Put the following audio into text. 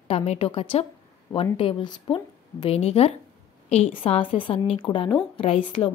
Tomato ketchup, 1 tablespoon vinegar. ఈ sauces అన్నీ కూడాను రైస్లో.